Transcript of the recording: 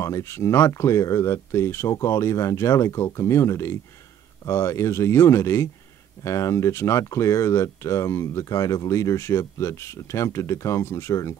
It's not clear that the so-called evangelical community is a unity, and it's not clear that the kind of leadership that's attempted to come from certain